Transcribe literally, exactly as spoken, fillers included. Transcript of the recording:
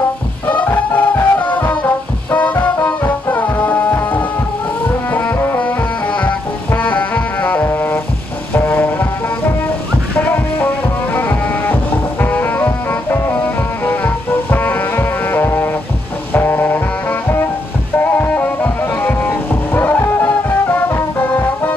(no speech)